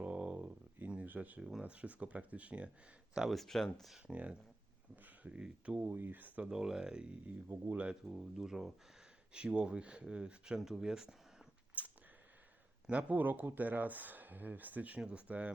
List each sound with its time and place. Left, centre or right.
0.0 s a sound: right
1.4 s speech: centre
1.6 s speech: right
3.2 s speech: centre
4.0 s speech: right
5.9 s speech: right
6.4 s speech: centre
7.3 s speech: right
8.1 s speech: centre
9.3 s speech: right
10.6 s speech: centre
11.8 s a sound: right
12.9 s speech: right